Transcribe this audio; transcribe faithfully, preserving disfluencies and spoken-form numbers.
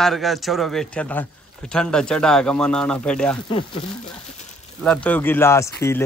का छोरो बैठा था, फिर ठंडा चढ़ा का मनाना पड़ा, ला तो गिलास पी ले।